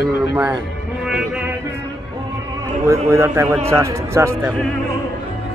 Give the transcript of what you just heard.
মায়া। ওয়েদারটা একবার just just দেখো।